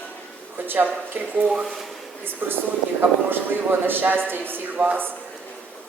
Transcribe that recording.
Хоча б кількох із присутніх, або, можливо, на щастя, і всіх вас.